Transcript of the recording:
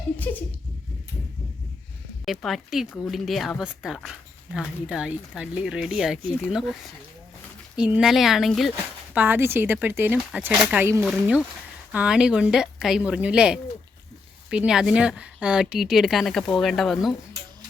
പട്ടിക്കൂടിന്റെ അവസ്ഥ ഇതായി, തള്ളി റെഡിയാക്കിയിരിക്കുന്നു. ഇന്നലെയാണെങ്കിൽ പാതി ചെയ്തപ്പോഴത്തേനും അച്ഛയുടെ കൈ മുറിഞ്ഞു, ആണി കൊണ്ട് കൈ മുറിഞ്ഞു അല്ലേ. പിന്നെ അതിന് TT എടുക്കാനൊക്കെ പോകേണ്ട വന്നു.